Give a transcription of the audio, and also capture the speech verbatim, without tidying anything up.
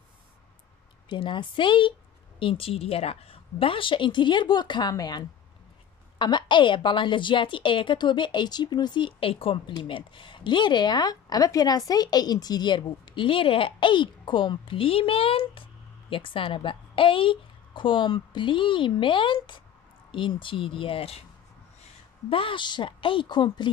پێناسەی interior ە. باشە، interior بۆ کامەیان؟ ئەمە A یە، بەڵام لە جیاتی A یەکە تۆ بێ A چی بنووسی؟ A complement. لێرەیە ئەمە پێناسەی A interior بوو. لێرەیە A complement یەکسانە بە A complement interior. باشە، A complement.